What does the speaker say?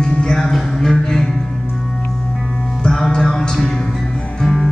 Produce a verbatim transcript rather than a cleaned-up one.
Can gather in your name, bow down to you.